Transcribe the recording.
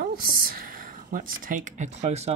Let's take a closer